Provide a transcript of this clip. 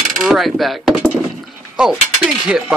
Right back. Oh, big hit by